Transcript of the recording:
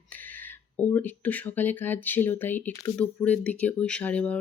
ওর একটু সকালে কাজ ছিল, তাই একটু দুপুরের দিকে ওই 12:30।